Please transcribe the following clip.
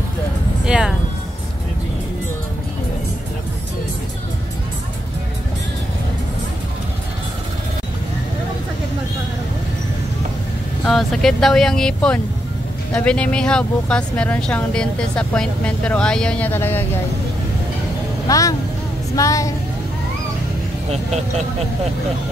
Yeah. Oh, sakit daw yung ngipon. Sabi ni Mihaw, bukas meron siyang dentist appointment pero ayaw niya talaga, guys. Mang, smile.